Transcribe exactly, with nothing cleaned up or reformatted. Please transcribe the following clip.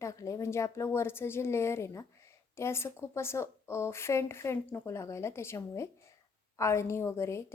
टाकले, म्हणजे आपलं वरचं जे लेअर आहे ना ते असं खूप असं फेंट फेंट नको लागायला, त्याच्यामुळे आळणी वगैरे.